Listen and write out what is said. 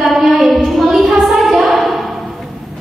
Yang cuma lihat saja.